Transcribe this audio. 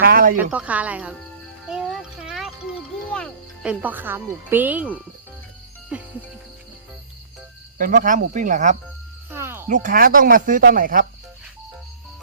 ค้าอะไรอยู่ เป็นพ่อค้าอะไรครับ เป็นพ่อค้าอีเดียน เป็นพ่อค้าหมูปิ้ง เป็นพ่อค้าหมูปิ้งเหรอครับ ใช่ ลูกค้าต้องมาซื้อตอนไหนครับ